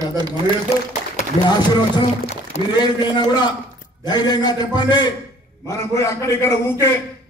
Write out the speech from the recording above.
అందరికి మనవి చేస్తూ మీ ఆశీర్వచనం మీరు ఏదైనా కూడా ధైర్యంగా చెప్పండి. మనం పోయి అక్కడిక్కడ ఊకే.